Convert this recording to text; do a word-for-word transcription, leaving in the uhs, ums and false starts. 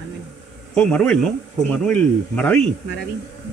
Juan Manuel, ¿no? Juan Manuel Maraví. Maraví.